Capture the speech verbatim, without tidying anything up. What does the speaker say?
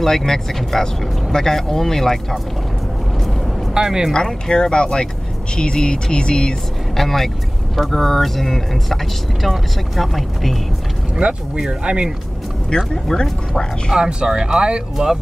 Like Mexican fast food. Like I only like Taco Bell. I mean, I don't care about like cheesy teasies and like burgers and, and stuff. I just don't, it's like not my thing. That's weird. I mean, You're gonna, we're gonna crash. I'm sorry. I love